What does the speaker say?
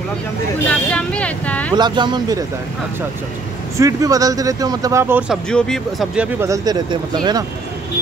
गुलाब जाम भी रहता है। गुलाब जामुन भी रहता है। अच्छा, स्वीट भी बदलते रहते हो मतलब आप, और सब्जियाँ भी बदलते रहते हैं मतलब, है ना?